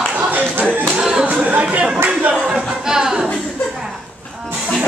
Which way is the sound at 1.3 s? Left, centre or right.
Right.